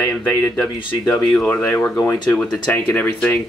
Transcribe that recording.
They invaded WCW, or they were going to with the tank and everything.